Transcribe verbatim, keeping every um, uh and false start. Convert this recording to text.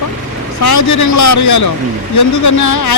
സാഹചര്യങ്ങൾ അറിയാലോ, എന്ത് തന്നെ.